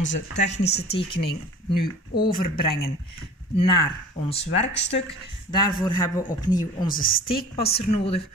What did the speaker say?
Onze technische tekening nu overbrengen naar ons werkstuk. Daarvoor hebben we opnieuw onze steekpasser nodig.